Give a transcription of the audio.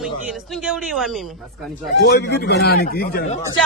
Mwingine singeuliwa mimi. Kwa hivi vitu vya nani hiki cha?